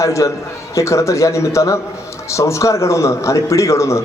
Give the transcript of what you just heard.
आयोजन हे खरं तर या निमित्तानं संस्कार घडवणं आणि पिढी घडवणं.